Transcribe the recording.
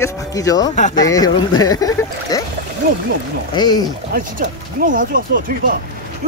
계속 바뀌죠? 네, 여러분들. 네? 문어, 문어, 문어. 에이. 아니, 진짜 문어 가져왔어. 저기 봐.